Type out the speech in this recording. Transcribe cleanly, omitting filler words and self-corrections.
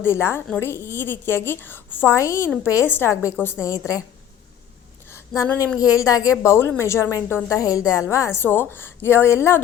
ನೋಡಿ, ಈ ರೀತಿಯಾಗಿ ಫೈನ್ ಪೇಸ್ಟ್ ಆಗಬೇಕು ಸ್ನೇಹಿತರೆ. ನಾನು ನಿಮ್ಗೆ ಹೇಳ್ದಾಗೆ ಬೌಲ್ ಮೆಷರ್ಮೆಂಟು ಅಂತ ಹೇಳಿದೆ ಅಲ್ವಾ? ಸೊ ಎಲ್ಲ.